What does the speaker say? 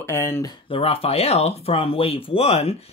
And the Raphael from Wave 1.